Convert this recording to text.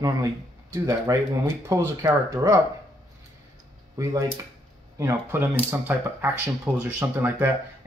Normally do that, right? When we pose a character up, we like, you know, put them in some type of action pose or something like that.